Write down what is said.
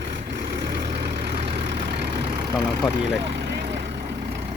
กำลังพอดีเลย